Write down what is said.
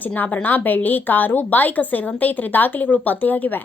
ಚಿನ್ನಾಭರಣ, ಬೆಳ್ಳಿ, car, bike ಸೇರಿದಂತೆ ಇತರೆ ದಾಖಲೆಗಳು ಪತ್ತೆಯಾಗಿವೆ.